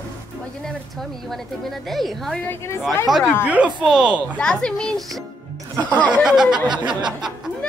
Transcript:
Well, you never told me you want to take me on a date. How are you going to I called you beautiful. Doesn't mean shit. No.